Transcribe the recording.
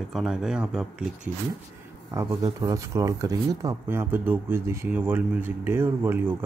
Icon आएगा, यहाँ पे आप क्लिक कीजिए। आप अगर थोड़ा स्क्रॉल करेंगे तो आपको यहाँ पे दो क्विज दिखेंगे, world music day और वर्ल्ड योगा।